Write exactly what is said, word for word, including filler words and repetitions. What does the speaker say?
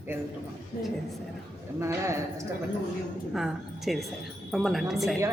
எழுதிட்டுருக்கோம். சரி சார். ரொம்ப நாளாக கஷ்டப்பட்டு. ஆ, சரி சார், ரொம்ப நன்றி சார்.